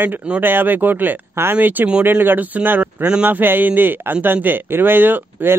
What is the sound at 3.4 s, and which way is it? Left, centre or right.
Speech, right.